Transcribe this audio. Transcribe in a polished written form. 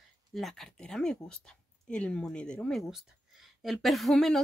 La cartera me gusta. El monedero me gusta. El perfume no.